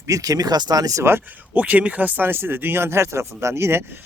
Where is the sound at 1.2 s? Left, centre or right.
Right.